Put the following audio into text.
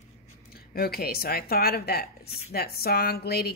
Okay, so I thought of that song, Lady